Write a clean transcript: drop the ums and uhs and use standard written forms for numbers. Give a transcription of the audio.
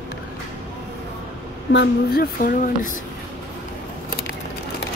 Mom, move your phone around.